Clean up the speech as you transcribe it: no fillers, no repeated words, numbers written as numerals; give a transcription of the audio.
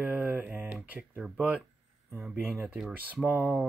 and kick their butt, you know, being that they were small.